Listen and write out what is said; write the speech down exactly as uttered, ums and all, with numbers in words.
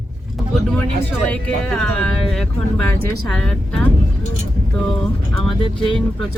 Good morning সবাইকে। আর এখন বাজে সাড়ে আটটা। তো আমাদের ট্রেন প্রচুর।